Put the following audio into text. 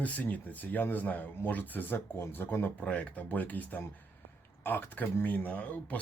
Нісенітниця, я не знаю, може, це закон, законопроект або якийсь там акт Кабміна.